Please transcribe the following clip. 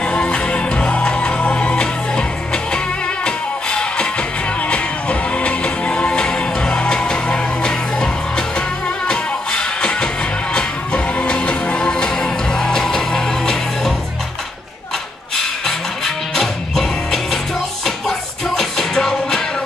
East Coast, West Coast, don't matter.